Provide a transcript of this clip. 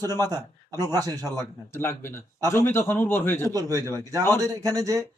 বছরের মাথায় আপনার রাসায়নিক সার লাগবে না, লাগবে না, জমি তখন উর্বর হয়ে যাবে। উর্বর হয়ে যাবে আর কি। যে আমাদের এখানে যে